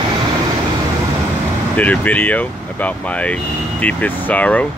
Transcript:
Did a video about my deepest sorrow.